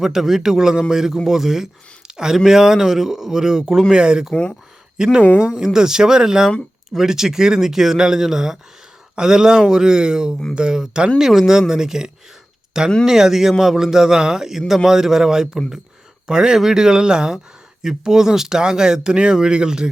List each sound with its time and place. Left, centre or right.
0.0 s speech: centre
3.9 s speech: right
11.2 s speech: centre